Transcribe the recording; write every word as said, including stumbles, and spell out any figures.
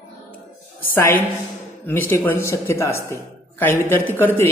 Sign mistake होण्याची शक्यता असते. काही विद्यार्थी करतील.